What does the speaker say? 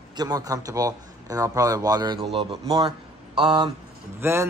Get more comfortable, and I'll probably water it a little bit more. Then